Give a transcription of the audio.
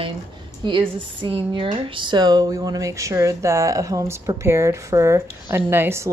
He is a senior, so we want to make sure that a home's prepared for a nice